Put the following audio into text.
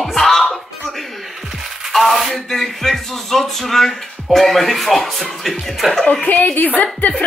Aber den kriegst du so zurück. Oh, meine Faust hat wehgetan. Okay, die siebte